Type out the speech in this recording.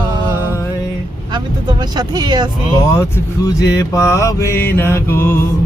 আমি তো তোমার সাথেই আছি। পথ খুঁজে পাবে না গো।